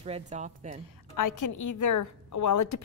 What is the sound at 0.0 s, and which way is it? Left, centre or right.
Speech, centre.